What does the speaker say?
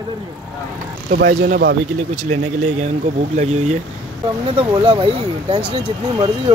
तो भाई जो है ना भाभी के लिए कुछ लेने के लिए गए, उनको भूख लगी हुई है। तो हमने तो बोला भाई टेंशन जितनी मर्जी हो।